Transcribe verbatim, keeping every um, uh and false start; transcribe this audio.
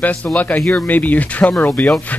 Best of luck. I hear maybe your drummer will be out for